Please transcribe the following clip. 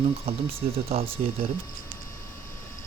Memnun kaldım. Size de tavsiye ederim.